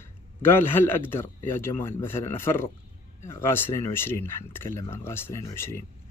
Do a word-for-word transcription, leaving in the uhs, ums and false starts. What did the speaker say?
قال هل أقدر يا جمال مثلا أفرغ غاز اثنين وعشرين، نحن نتكلم عن غاز اثنين وعشرين.